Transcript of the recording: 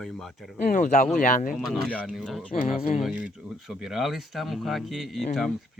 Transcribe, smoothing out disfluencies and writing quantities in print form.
Матері. Ну, да, Уляни. У Уляни, да? Опанасовної собирались там у хаті і там.